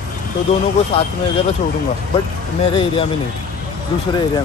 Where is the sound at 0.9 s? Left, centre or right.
Centre.